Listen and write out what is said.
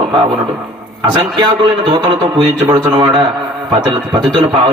పావనుడు, అసంఖ్యాకులైన దూతలతో పూజించబడుతున్నవాడా, పతితుల.